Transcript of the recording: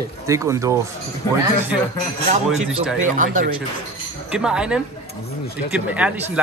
Dick und doof. Holen sich da irgendwelche Chips. Gib mal einen. Ich gebe einen ehrlichen.